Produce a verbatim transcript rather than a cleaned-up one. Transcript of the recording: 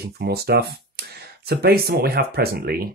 For more stuff. So based on what we have presently,